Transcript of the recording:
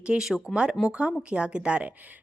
Shivakumar ಮುಖಾಮುಖಿಯಾಗಿದ್ದಾರೆ.